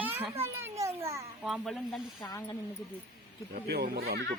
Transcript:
உன் பலூன் தாண்டி ஸ்ட்ராங்கா நின்னுக்குது. எப்பயும் ஒரு முறை அமுக்கி.